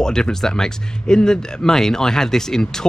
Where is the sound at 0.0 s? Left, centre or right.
Left.